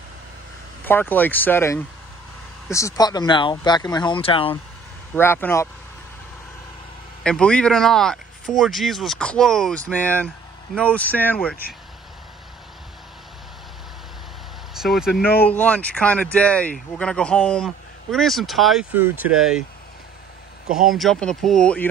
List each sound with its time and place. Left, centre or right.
0.8 s speech: centre
5.1 s speech: centre
7.2 s speech: centre
14.7 s speech: centre
20.6 s speech: right
20.9 s speech: centre